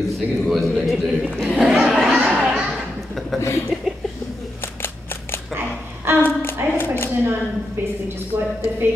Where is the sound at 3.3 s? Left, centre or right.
Left.